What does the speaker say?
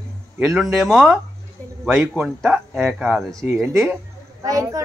ఎల్లుండేమో వైకుంఠ ఏకాదశి. ఏంటి?